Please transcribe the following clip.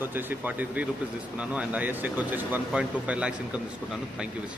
వచ్చేసి 43 రూపీస్ తీసుకున్నాను. And highest check వచ్చేసి 1.25 lakhs income తీసుకున్నాను. Thank you.